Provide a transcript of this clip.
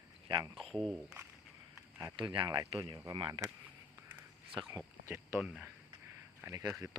ยางคู่ ต้นยางหลายต้นอยู่ประมาณ สัก6-7ต้นนะ อันนี้ก็คือ